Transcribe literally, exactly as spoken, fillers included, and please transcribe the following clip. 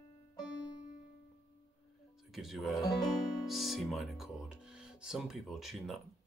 So it gives you a C minor chord. Some people tune that